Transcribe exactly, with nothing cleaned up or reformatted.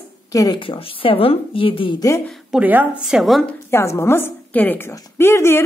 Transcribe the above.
gerekiyor. Seven yedi idi. Buraya seven yazmamız gerekiyor. Bir diğeri.